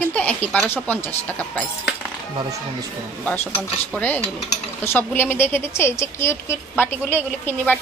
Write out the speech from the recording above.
কিন্তু একই 1250 টাকা প্রাইস। 1250 করে। 1250 করে এগুলি। তো সবগুলি আমি দেখে দিচ্ছি। এই যে কিউট কিউট বাটিগুলি, এগুলি ফিনি বাটি।